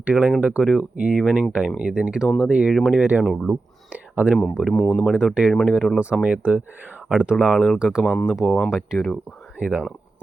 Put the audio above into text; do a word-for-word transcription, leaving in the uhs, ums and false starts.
കുട്ടികളെയും കൊണ്ടൊക്കെ ഒരു ഈവനിങ് ടൈം, ഇതെനിക്ക് തോന്നുന്നത് ഏഴ് മണി വരെയാണ് ഉള്ളൂ. അതിന് മുമ്പ് ഒരു മൂന്ന് മണി തൊട്ട് ഏഴ് മണി വരെയുള്ള സമയത്ത് അടുത്തുള്ള ആളുകൾക്കൊക്കെ വന്ന് പോകാൻ പറ്റിയൊരു ഇതാണ്.